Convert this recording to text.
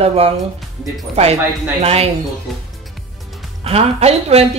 Dalawang Hindi po. 5, 5, 9, 9. 2, 2. Ha? Ay, yung 20.